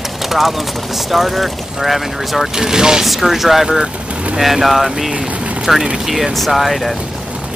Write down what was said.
Problems with the starter. We're having to resort to the old screwdriver and me turning the key inside and